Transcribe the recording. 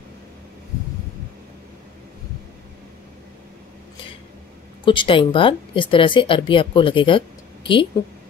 कुछ टाइम बाद इस तरह से अरबी आपको लगेगा कि